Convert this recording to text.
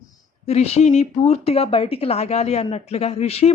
రిషిని పూర్తిగా బయటికి లాగాలి అన్నట్లుగా రిషి.